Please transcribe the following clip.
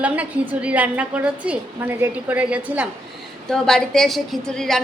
বললাম না খিচুড়ি রান্না করেছি, মানে রেডি করে গেছিলাম, তো বাড়িতে এসে খিচুড়ি রান্না।